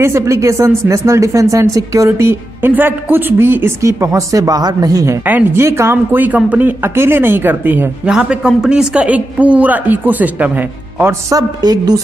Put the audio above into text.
Space applications, national defence and security, in fact कुछ भी इसकी पहुंच से बाहर नहीं है। एंड ये काम कोई कंपनी अकेले नहीं करती है, यहाँ पे कंपनीज का एक पूरा इकोसिस्टम है और सब एक दूसरे।